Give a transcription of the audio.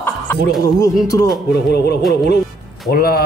ほら。うわ、本当だ。ほらほらほらほらほら。ほら。